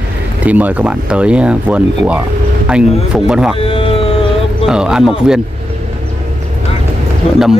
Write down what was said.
Thì mời các bạn tới vườn của anh Phùng Văn Hoặc ở An Mộc Viên, Đầm.